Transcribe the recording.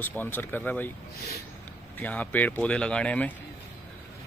Sponsor कर रहा है भाई यहाँ पेड़ पौधे लगाने में।